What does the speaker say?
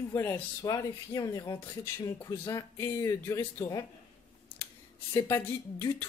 Voilà, le soir les filles, on est rentré de chez mon cousin et du restaurant. C'est pas dit du tout.